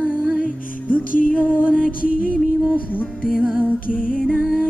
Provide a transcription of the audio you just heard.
い。不器用な君を放ってはおけない。